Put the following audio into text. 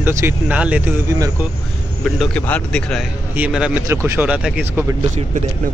Window seat ना लेते हुए भी मेरे को विंडो के बाहर दिख रहा है। ये मेरा मित्र खुश हो रहा था कि इसको विंडो सीट पे देखने।